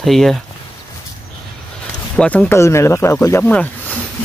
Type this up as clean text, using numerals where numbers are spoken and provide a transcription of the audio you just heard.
Thì qua tháng 4 này là bắt đầu có giống rồi.